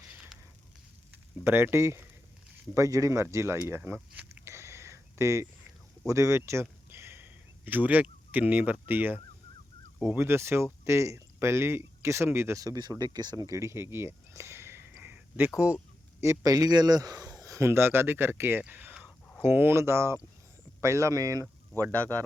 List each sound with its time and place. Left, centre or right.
1.5 s speech: right
2.7 s speech: right
3.9 s a sound: centre
4.4 s a sound: right
6.1 s speech: right
12.5 s speech: right
15.0 s a sound: right
16.2 s speech: right
17.7 s speech: right
18.6 s whispering: right
19.4 s speech: right